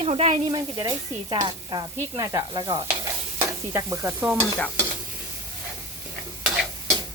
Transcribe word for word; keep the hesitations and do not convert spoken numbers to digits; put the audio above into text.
ที่เฮาได้นี่มันก็จะได้สีจากพริกนะเจ้า แล้วก็สีจากบะเขือส้มเจ้า